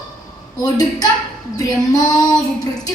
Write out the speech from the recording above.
ഒടുക്കം ബ്രഹ്മാവ്.